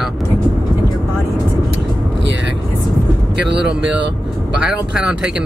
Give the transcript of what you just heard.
In your body to eat. Yeah. Get some food. Get a little meal. But I don't plan on taking